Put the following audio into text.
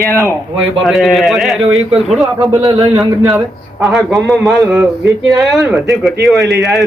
હવે એ બાપે તો વેચવા જાય રહ્યો, એ કોઈ થોડું આપણા બદલે લઈને હંગને આવે. આખા ગામમાં માલ વેચીને આવ્યો ને, બધી ઘટી હોય લઈ આવ્યો.